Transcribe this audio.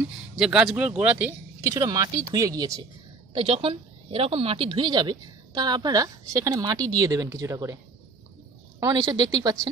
যে গাছগুলোর গোড়াতে কিছুটা মাটি ধুয়ে গিয়েছে, তাই যখন এরকম মাটি ধুয়ে যাবে তা আপনারা সেখানে মাটি দিয়ে দেবেন কিছুটা করে। আপনারা নিশ্চয়ই দেখতেই পাচ্ছেন।